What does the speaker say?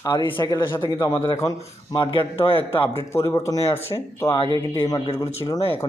আর এই সাইকেলটার সাথে কিন্তু আমাদের এখন মাডগার্ডটাও একটা আপডেট পরিবর্তন হয়ে আসছে। তো আগে কিন্তু এই মাডগার্ডগুলো ছিল না, এখন।